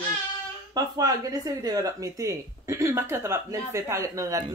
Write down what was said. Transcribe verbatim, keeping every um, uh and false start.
Pafwa, gen de seri de rad ap mete, makèt ap lè l fè parèt nan rad.